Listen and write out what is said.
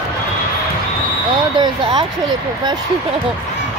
Oh, there's actually professional.